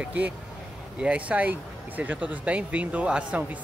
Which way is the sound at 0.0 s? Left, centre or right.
Centre.